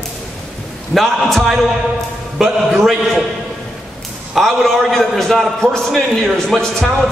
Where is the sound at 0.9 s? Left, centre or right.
Centre.